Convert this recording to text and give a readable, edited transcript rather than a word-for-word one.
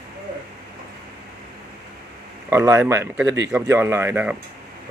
ออนไลน์ใหม่มันก็จะดีดเข้าไปที่ออนไลน์นะครับ